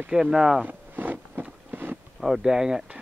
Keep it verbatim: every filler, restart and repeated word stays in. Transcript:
Freaking, uh, oh dang it.